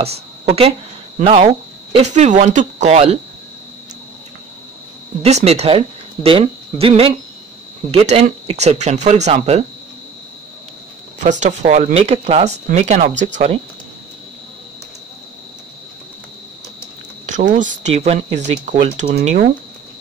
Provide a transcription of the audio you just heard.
Okay, now if we want to call this method, then we may get an exception. For example, first of all, make a class, make an object, sorry, throws t1 is equal to new.